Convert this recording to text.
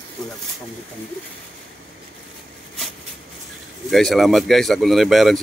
Wala ko pambutan. Guys, salamat guys. Ako na rin bayaran.